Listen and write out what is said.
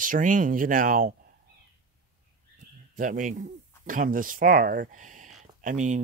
Strange now that we come this far. I mean,